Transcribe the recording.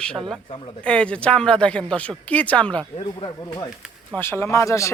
মাশাআল্লাহ। এই যে চামড়া দেখেন দর্শক, কি চামড়া, এর উপরে আর গরু হয় মাশাআল্লাহ। মাজার।